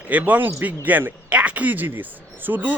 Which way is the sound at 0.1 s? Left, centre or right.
Right.